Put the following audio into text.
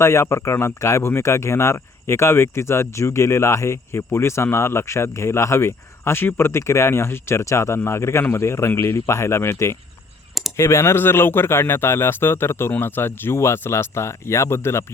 या प्रकरणात काय भूमिका घेणार? एका व्यक्तीचा जीव गेलेला आहे हे पोलिसांना लक्षात घ्यायला हवे, अशी प्रतिक्रिया आणि अशी चर्चा आता नागरिकांमध्ये रंगलेली पाहायला मिळते. हे बॅनर जर लवकर काढण्यात आलं असतं तर तरुणाचा जीव वाचला असता. याबद्दल आपली.